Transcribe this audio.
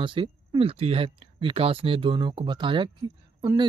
से मिलती है। विकास ने दोनों को बताया कि उनने।